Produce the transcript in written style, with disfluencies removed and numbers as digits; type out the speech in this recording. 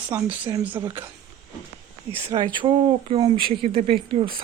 Aslan büstlerimize bakalım. İsra'yı çok yoğun bir şekilde bekliyoruz.